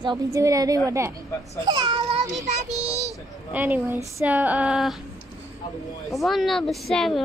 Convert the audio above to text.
I'll be doing a new one next. Hello, everybody. Anyway, so I'm on number 7.